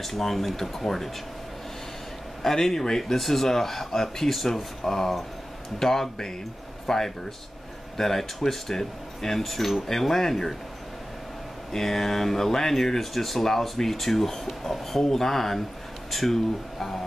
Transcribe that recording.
Long length of cordage. At any rate, this is a piece of dogbane fibers that I twisted into a lanyard. And the lanyard is just allows me to hold on to